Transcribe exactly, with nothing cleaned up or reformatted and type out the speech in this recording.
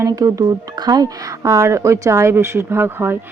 কেউ দুধ খায়, আর ওই চাই বেশিরভাগ হয়।